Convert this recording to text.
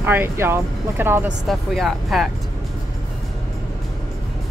All right, y'all, look at all this stuff we got packed.